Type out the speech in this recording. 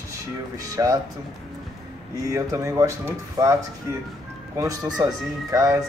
Repetitivo e chato. E eu também gosto muito do fato que quando eu estou sozinho em casa,